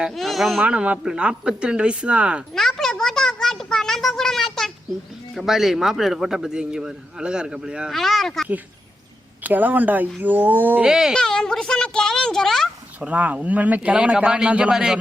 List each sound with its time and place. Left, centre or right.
0.1 s speech: centre
0.6 s speech: right
2.6 s a sound: centre
5.3 s speech: centre
7.9 s speech: centre
9.4 s speech: right
10.8 s speech: centre
11.1 s speech: centre
13.0 s speech: right